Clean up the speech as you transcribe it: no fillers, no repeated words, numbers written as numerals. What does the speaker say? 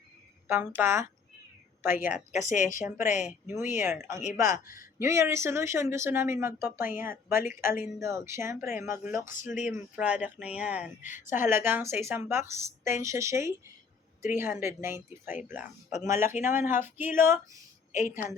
Pangpapayat. Kasi, syempre, New Year. Ang iba, New Year resolution, gusto namin magpapayat. Balik alindog. Syempre, mag-Look Slim product na yan. Sa halagang sa isang box, 10 sachet, 395 lang. Pag malaki naman, half kilo, 800.